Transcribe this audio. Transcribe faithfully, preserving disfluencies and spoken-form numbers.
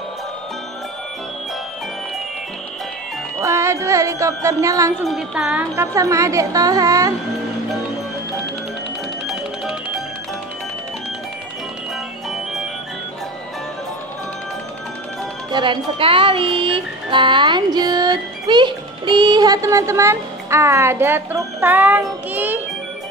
Waduh, helikopternya langsung ditangkap sama adik Toha. Keren sekali. Lanjut. Wih, lihat teman-teman, ada truk tangki.